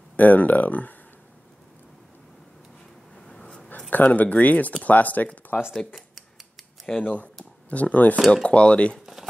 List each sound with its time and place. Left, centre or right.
0.1 s speech: left
3.2 s a sound: centre
3.9 s speech: left
7.0 s chopping: left
7.7 s speech: left
8.3 s chopping: left
9.0 s a sound: centre